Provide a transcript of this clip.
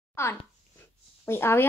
On. Wait, are we